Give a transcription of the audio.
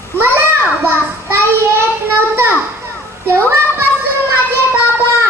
मला वाचता येत नव्हतं, तेव्हापासून माझे बाबा.